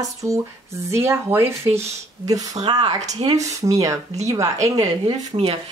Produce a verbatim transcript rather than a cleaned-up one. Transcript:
Hast du sehr häufig gefragt, hilf mir, lieber Engel, hilf mir.